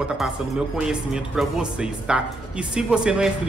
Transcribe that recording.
Vou estar passando meu conhecimento para vocês, tá? E se você não é inscrito